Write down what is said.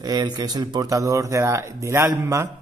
El que es el portador del alma.